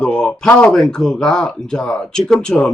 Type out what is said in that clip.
파워뱅크가 이제 지금처럼.